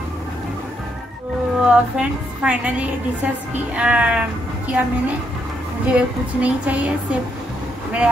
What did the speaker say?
तो friends finally discharge किया मैंने। मुझे कुछ नहीं चाहिए, सिर्फ मेरे।